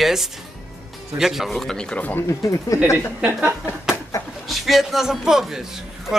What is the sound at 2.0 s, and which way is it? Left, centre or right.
Speech, left.